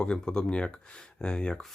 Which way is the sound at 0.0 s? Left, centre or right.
Centre.